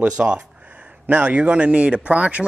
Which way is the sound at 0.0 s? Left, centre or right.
Centre.